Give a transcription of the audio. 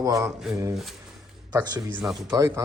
Ta krzywizna tutaj, tak?